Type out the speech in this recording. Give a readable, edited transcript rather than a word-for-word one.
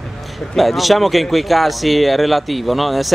Beh, diciamo che in quei casi è relativo, no? Nel